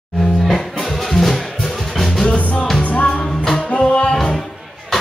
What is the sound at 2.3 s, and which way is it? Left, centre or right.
Music, left.